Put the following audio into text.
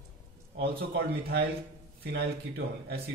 Also called methyl phenyl ketone.